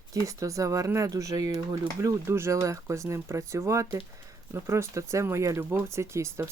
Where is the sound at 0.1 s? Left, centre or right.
Right.